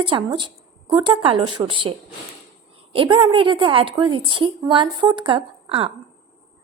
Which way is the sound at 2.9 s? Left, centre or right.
Right.